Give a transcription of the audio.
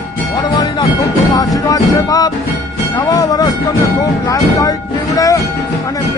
વડવાળીના ખૂબ ખૂબ આશીર્વાદ છે બાપ. નવા વર્ષ તમને ખૂબ લાભદાયક નીવડે અને.